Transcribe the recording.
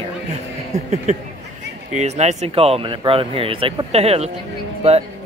He is nice and calm, and it brought him here. He's like, what the hell? But